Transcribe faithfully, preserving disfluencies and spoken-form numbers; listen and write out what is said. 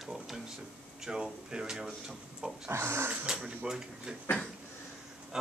Got a glimpse of Joel peering over the top of the boxes. It's not really working, is it?